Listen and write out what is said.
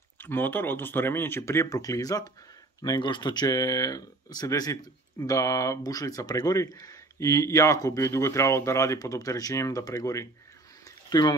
Motor, odnosno remenje će prije proklizat nego što će se desiti da bušilica pregori i jako bi joj dugo trebalo da radi pod opterećenjem da pregori. Tu imamo